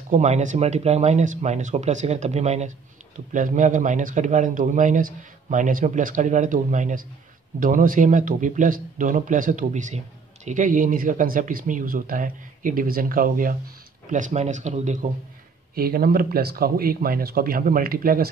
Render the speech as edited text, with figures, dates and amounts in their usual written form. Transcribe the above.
को माइनस से multiply minus, minus को प्लस से करें तब भी माइनस, तो प्लस में अगर माइनस का डिवाइड है तो भी माइनस, माइनस में प्लस का डिवाइड है तो भी माइनस, दोनों सेम है तो भी प्लस, दोनों प्लस है तो भी सेम, ठीक है। ये इन्हीं का कंसेप्ट इसमें यूज़ होता है। ये डिवीज़न का हो गया। प्लस माइनस का रूल देखो, एक नंबर प्लस का हो एक माइनस का, अब यहाँ पे मल्टीप्लाई का।